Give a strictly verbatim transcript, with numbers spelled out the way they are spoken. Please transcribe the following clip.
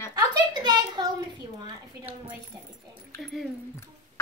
I'll take the bag home if you want, if you don't waste anything.